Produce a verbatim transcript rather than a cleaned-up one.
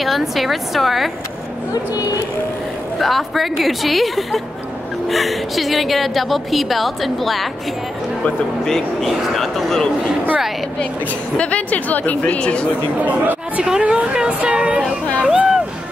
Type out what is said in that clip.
Caitlin's favorite store. Gucci. The off-brand Gucci. She's gonna get a double P belt in black. But the big P's, not the little P's. Right. The, big the vintage looking The vintage looking P's. About to go on a roller coaster. Woo!